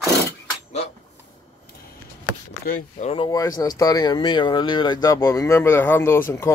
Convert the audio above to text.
No. Okay, I don't know why it's not starting at me. I'm gonna leave it like that, but remember the handle doesn't come.